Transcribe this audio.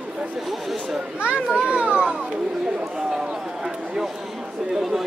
Maman.